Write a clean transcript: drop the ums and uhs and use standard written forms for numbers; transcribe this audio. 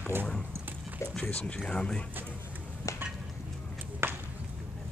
Born Jason Giambi.